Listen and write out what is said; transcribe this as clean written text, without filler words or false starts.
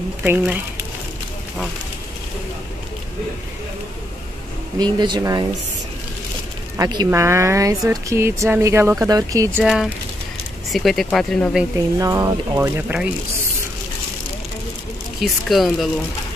Não tem, né? Ó. Linda demais. Aqui mais orquídea, amiga louca da orquídea. R$ 54,99. Olha pra isso. Que escândalo.